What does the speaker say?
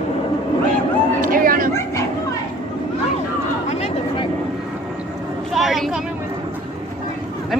Ariana. I'm in the park. Party. I'm coming with you.